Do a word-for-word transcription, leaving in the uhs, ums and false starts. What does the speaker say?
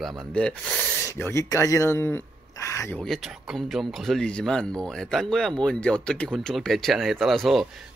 드라마인데 여기까지는 아, 요게 조금 좀 거슬리지만 뭐, 딴 거야 뭐 이제 어떻게 곤충을 배치하냐에 따라서.